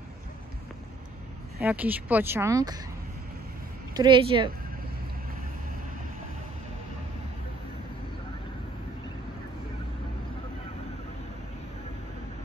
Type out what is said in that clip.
Jakiś pociąg, który jedzie.